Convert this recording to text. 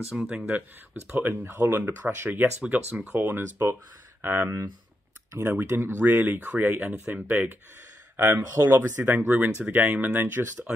Something that was putting Hull under pressure. Yes, we got some corners, but you know, we didn't really create anything big. Hull obviously then grew into the game, and then just